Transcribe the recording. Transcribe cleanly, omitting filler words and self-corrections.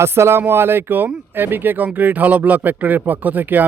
আসসালামু আলাইকুম, এবিকে কংক্রিট হলো ব্লক ফ্যাক্টরির পক্ষ থেকে।